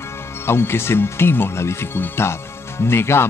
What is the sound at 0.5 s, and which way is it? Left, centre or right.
Speech, left.